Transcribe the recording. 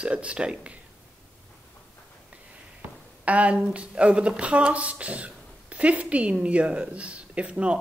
At stake. And over the past 15 years, if not